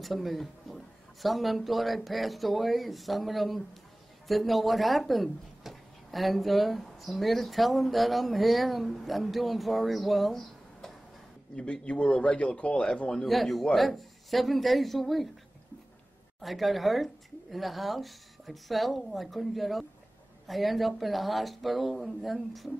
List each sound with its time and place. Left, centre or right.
0.0 s speech: centre
11.5 s a man's voice: left
13.2 s speech: centre
16.3 s speech: centre